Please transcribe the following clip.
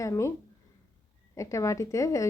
আমি একটা বাটিতে।